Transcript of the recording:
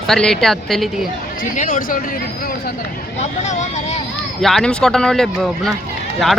Sir, ಲೇಟೇ ಆತ್ ತಲಿತಿಗೆ. 2 ನಿಮಿಷ ಕೊಟ್ಟ ನೋಡಿ ಒಬ್ಬನ. ಎರಡು.